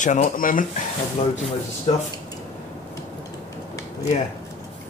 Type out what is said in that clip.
Channel at the moment. I have loads and loads of stuff. But yeah.